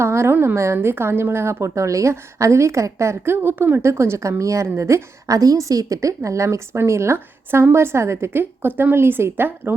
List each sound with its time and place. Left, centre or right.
0.0 s a woman's voice: right